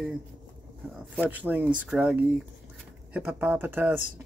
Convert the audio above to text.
Fletchling, Scraggy, Hippopotas,